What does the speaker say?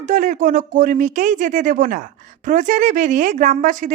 দলের কোনো কর্মীকেই যেতে দেব না। প্রচারে বেরিয়ে গ্রামবাসীদের।